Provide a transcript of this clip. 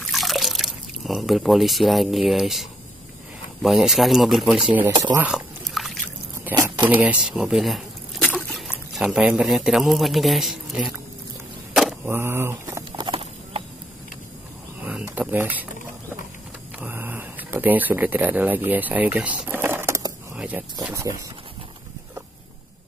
Mobil polisi lagi guys. Banyak sekali mobil polisinya guys. Wow, jatuh nih guys mobilnya. Sampai embernya tidak muat nih guys. Lihat. Wow, mantap guys. Wah, sepertinya sudah tidak ada lagi guys. Ayo guys. Wah, jatuh terus guys.